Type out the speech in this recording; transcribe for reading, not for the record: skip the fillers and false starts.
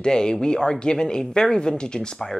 Today, we are given a very vintage-inspired